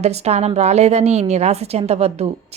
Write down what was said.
మొదటి స్థానం రాలేదని నిరాశ చెందవద్దు.